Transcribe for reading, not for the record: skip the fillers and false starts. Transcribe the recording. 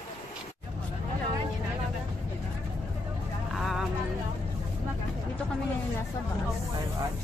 Dito kami ngayon nasa bus.